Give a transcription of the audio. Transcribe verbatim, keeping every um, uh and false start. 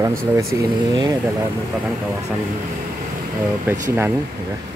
Jalan Sulawesi ini adalah merupakan kawasan eh, pecinan ya.